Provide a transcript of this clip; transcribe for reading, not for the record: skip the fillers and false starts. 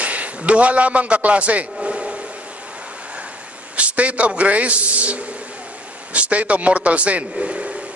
Duha lamang ka klase. State of grace, state of mortal sin.